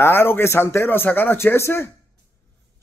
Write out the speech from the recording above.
Claro que Santero a sacar a Chese.